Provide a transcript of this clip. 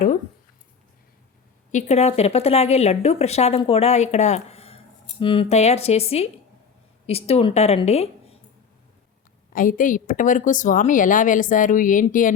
ఇక్కడ తిరుపతిలాగే లడ్డూ ప్రసాదం కూడా ఇక్కడ తయారు చేసి ఇస్తూ ఉంటారండి. అయితే ఇప్పటి వరకు స్వామి ఎలా వెలసారు ఏంటి?